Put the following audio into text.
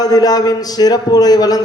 விழாவின் சிறப்புரை வழங்க.